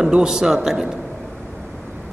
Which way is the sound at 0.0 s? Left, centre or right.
Centre.